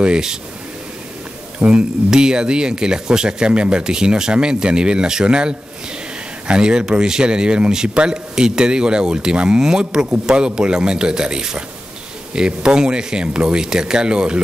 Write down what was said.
Es un día a día en que las cosas cambian vertiginosamente a nivel nacional, a nivel provincial y a nivel municipal. Y te digo la última, muy preocupado por el aumento de tarifa. Pongo un ejemplo, viste, acá los